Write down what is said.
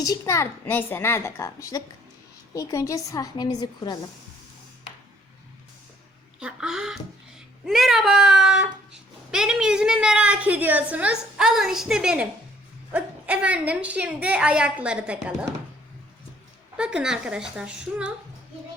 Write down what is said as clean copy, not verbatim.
Cicik nerede? Neyse, nerede kalmıştık? İlk önce sahnemizi kuralım. Ya, aa, merhaba. Benim yüzümü merak ediyorsunuz. Alın işte benim. Bak efendim, şimdi ayakları takalım. Bakın arkadaşlar, şunu.